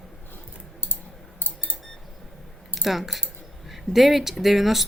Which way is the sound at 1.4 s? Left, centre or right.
Left.